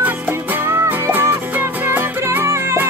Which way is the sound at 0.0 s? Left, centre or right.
Right.